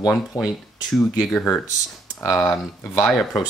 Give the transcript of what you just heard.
1.2 gigahertz VIA